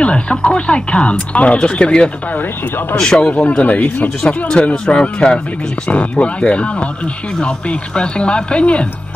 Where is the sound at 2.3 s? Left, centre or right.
Left.